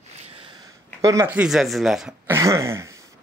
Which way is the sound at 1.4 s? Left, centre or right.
Centre.